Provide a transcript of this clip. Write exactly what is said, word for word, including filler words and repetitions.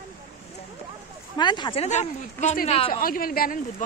मलाई पनि थाहा छैन त, त्यस्तै देख्छ। अघि मैले बिहान पनि भूत।